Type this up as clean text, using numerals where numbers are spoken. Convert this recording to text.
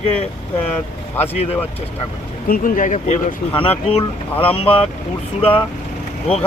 ভাসিয়ে দেওয়ার চেষ্টা করছে। কোন কোন জায়গায় পরিদর্শন? খানাকুল, আরামবাগ, পুরশুড়া, গোঘাট।